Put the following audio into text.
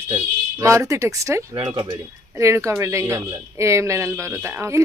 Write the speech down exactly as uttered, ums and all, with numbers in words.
Maruti textile, Renuka building. Renuka building, A M line. A M ಲೈನಲ್ಲಿ ಬರುತ್ತೆ.